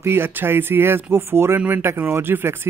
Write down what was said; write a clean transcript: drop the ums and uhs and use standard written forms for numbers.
ही अच्छा एसी है। इसको 4-in-1 technology flexi.